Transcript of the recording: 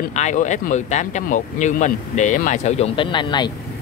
iOS 18.1 như mình để mà sử dụng tính năng này.